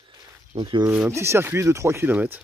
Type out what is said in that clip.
Donc un petit circuit de 3 km.